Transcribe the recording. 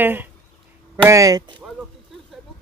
Right.